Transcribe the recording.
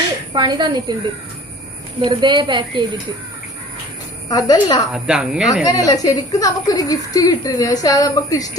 പണി തന്നിട്ടുണ്ട്, വെറുതെ പാക്ക് ചെയ്തിട്ട്. അതല്ല, അതങ്ങനെയല്ല, ശരിക്കും നമുക്കൊരു ഗിഫ്റ്റ് കിട്ടുന്നത്, പക്ഷെ അത് നമുക്ക്.